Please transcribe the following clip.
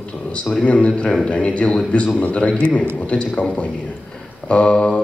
Современные тренды, они делают безумно дорогими вот эти компании.